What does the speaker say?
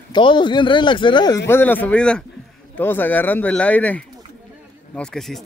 Todos bien relax, ¿verdad? Después de la subida. Todos agarrando el aire. No, es que sí.